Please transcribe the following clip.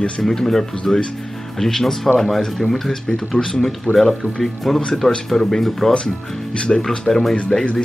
Ia ser muito melhor pros dois. A gente não se fala mais, eu tenho muito respeito, eu torço muito por ela, porque eu creio que quando você torce para o bem do próximo, isso daí prospera mais 10 vezes.